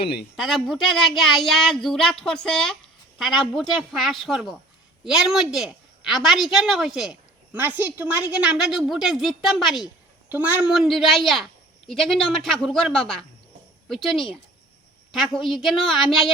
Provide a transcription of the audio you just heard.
তারা বুটের আগে আইয়া জুরাত করছে, তারা বুটে ফাঁস করব। এর মধ্যে আবার ইকেন কইছে, মাসি তোমার এখানে আমরা যদি বুটে জিততাম পারি, তোমার মন্দির আইয়া, এটা কিন্তু আমার ঠাকুরঘর বাবা, বুঝছো নি? ঠাকুর কেন আমি আইয়া।